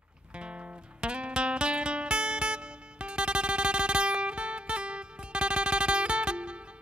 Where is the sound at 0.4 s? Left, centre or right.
Right.